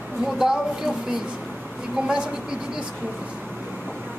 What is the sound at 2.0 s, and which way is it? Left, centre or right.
Speech, centre.